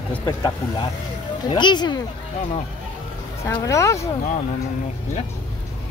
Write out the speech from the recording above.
Espectacular. Mira. Riquísimo. No, no. Sabroso. No, no, no, no. Mira.